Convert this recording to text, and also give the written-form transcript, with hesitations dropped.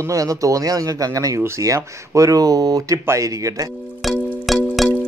എന്ന് തോന്നിയാൽ നിങ്ങൾക്ക് അങ്ങനെ യൂസ് ചെയ്യാം. ഒരു ടിപ്പായിരിക്കട്ടെ.